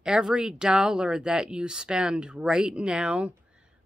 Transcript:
Every dollar that you spend right now